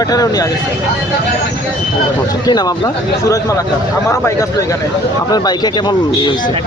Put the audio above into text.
নিয়ে গেছে। আচ্ছা, কি নাম আপনার? সুরজ মালাকার। আমারও বাইক আসলো এখানে। আপনার বাইকে কেমন ইয়ে হয়েছে?